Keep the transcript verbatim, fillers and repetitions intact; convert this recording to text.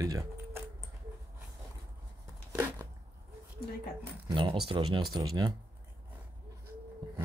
Idzie. Delikatnie. No, ostrożnie, ostrożnie.